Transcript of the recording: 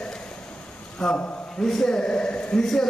Oh, he said.